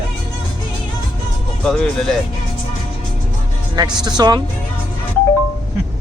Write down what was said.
ഒക്കെ വീഴില്ലല്ലേ? Next song.